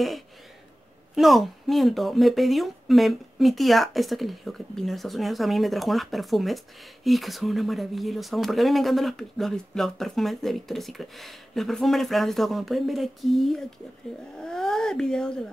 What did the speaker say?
No, miento, me pidió mi tía, esta que les digo que vino de Estados Unidos, a mí me trajo unos perfumes y que son una maravilla y los amo, porque a mí me encantan los perfumes de Victoria's Secret. Los perfumes, las fragancias, todo, como pueden ver aquí, aquí, videos se va.